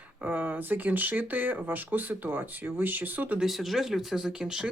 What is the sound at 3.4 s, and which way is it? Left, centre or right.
Speech, centre.